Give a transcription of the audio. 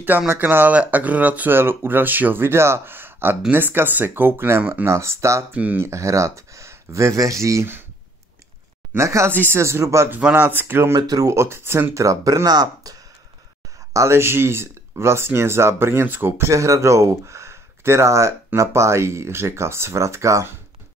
Vítám na kanále AgroRacuel u dalšího videa a dneska se kouknem na státní hrad Veveří. Nachází se zhruba 12 km od centra Brna a leží vlastně za Brněnskou přehradou, která napájí řeka Svratka.